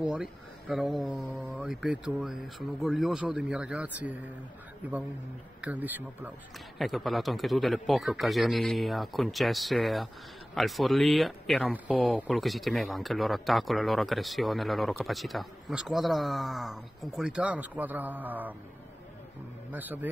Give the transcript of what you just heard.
Fuori, però ripeto, sono orgoglioso dei miei ragazzi e gli va un grandissimo applauso. Ecco, hai parlato anche tu delle poche occasioni concesse al Forlì, era un po' quello che si temeva, anche il loro attacco, la loro aggressione, la loro capacità. Una squadra con qualità, una squadra messa bene.